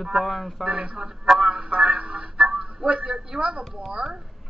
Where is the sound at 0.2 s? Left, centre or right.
Centre.